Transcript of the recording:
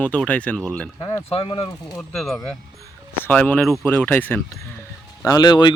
মতো উঠাইছেন বললেন। হ্যাঁ, 6 মনের ঊর্ধ্বে যাবে। 6 মনের উপরে উঠাইছেন। তাহলে ওই।